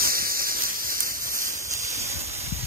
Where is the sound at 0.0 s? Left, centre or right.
Right.